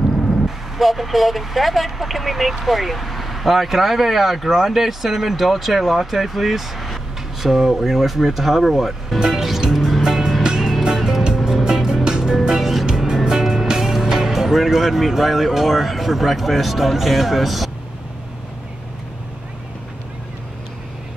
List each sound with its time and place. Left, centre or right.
0.7 s speech: centre
9.4 s music: centre
11.3 s music: centre
12.4 s music: centre
12.8 s music: centre
14.0 s speech: centre